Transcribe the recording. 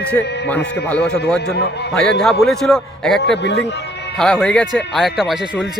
মানুষকে ভালোবাসা দেওয়ার জন্য। ভাইজান যা বলেছিল, এক একটা বিল্ডিং খাড়া হয়ে গেছে, আর একটা পাশে চলছে।